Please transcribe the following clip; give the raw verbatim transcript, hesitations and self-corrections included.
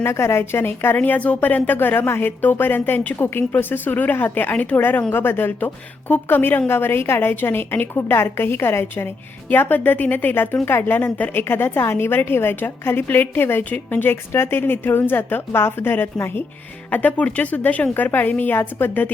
करायच्या नाही, कारण या जोपर्यंत गरम आहेत तोपर्यंत यांची कुकिंग प्रोसेस सुरू राहते आणि थोडा रंग बदलतो. खूप कमी रंगावरही काढायच्या नाही आणि खूप डार्कही करायच्या नाही. या पद्धतीने तेलातून काढल्यानंतर एखाद्या चाळणीवर ठेवायच्या, खाली प्लेट ठेवायची, म्हणजे एक्स्ट्रा तेल निथळून जातं, वाफ धरत नाही. आता पुढचे सुद्धा शंकरपाळी मी याच पद्धतीने.